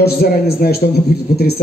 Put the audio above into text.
Я уже заранее знаю, что она будет потрясающей.